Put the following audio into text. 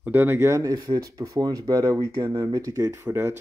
But then again, if it performs better, we can mitigate for that.